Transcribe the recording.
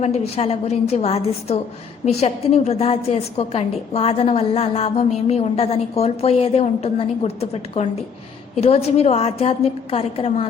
విషయాల గురించి వాదిస్తూ మీ శక్తిని వృధా చేసుకోకండి. వాదన వల్ల లాభం ఏమీ ఉండదని, కోల్పోయేదే ఉంటుందని గుర్తుపెట్టుకోండి. ఈరోజు మీరు ఆధ్యాత్మిక కార్యక్రమాలు.